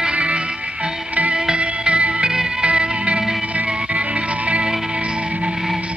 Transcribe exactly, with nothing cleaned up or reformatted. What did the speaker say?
(no speech)